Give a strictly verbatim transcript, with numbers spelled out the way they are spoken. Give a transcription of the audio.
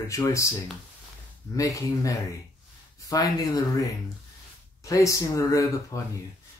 Rejoicing, making merry, finding the ring, placing the robe upon you.